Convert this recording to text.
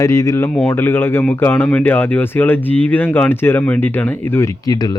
രീതിയിലുള്ള മോഡലുകളൊക്കെ നമുക്ക് കാണാൻ വേണ്ടി ആദിവാസികളെ ജീവിതം കാണിച്ചു തരാൻ വേണ്ടിയിട്ടാണ് ഇത് ഒരുക്കിയിട്ടുള്ളത്.